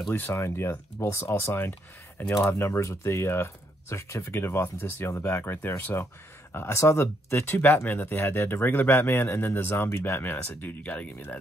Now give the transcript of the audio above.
I believe signed, yeah, both all signed, and they all have numbers with the certificate of authenticity on the back right there. So I saw the two Batman that they had. They had the regular Batman and then the zombie Batman. I said, dude, you got to give me that.